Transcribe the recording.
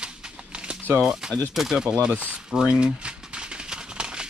So I just picked up a lot of spring.